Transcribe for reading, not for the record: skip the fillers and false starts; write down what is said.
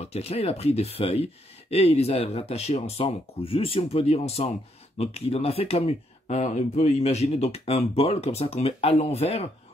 Quelqu'un, il a pris des feuilles et il les a rattachées ensemble, cousues si on peut dire ensemble. Donc il en a fait comme on peut imaginer donc un bol comme ça qu'on met à l'envers.